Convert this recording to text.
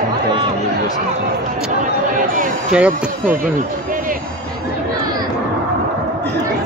Gələ oradan.